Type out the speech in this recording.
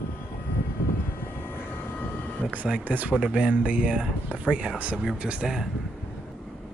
Looks like this would have been the freight house that we were just at.